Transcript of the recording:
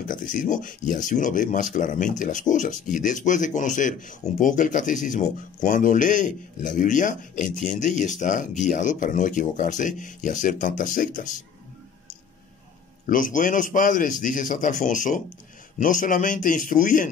Catecismo y así uno ve más claramente las cosas. Y después de conocer un poco el catecismo, cuando lee la Biblia, entiende y está guiado para no equivocarse y hacer tantas sectas. Los buenos padres, dice San Alfonso, no solamente instruyen